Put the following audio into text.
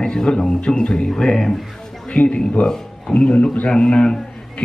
Hãy giữ lòng chung thủy với em khi thịnh vượng cũng như lúc gian nan.